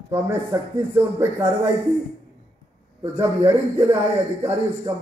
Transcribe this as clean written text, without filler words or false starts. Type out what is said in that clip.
तो हमने सख्ती से उन पर कार्रवाई की। तो जब हियरिंग के लिए आए अधिकारी उस।